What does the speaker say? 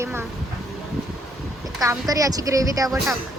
मग एक काम कर, याची ग्रेव्ही त्यावर टाक.